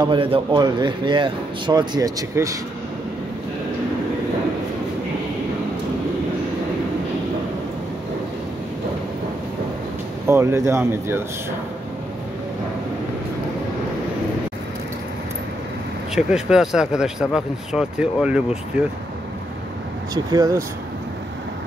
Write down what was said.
Tabelada Orly veya Sorti'ye çıkış. Orly devam ediyoruz. Çıkış burası arkadaşlar. Bakın Sortie Orlybus diyor. Çıkıyoruz.